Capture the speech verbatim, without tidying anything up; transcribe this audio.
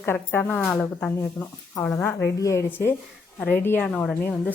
கரெக்டான அளவுக்கு தண்ணி வைக்கணும். அவ்வளோதான், ரெடி ஆகிடுச்சு. ரெடியான உடனே வந்து.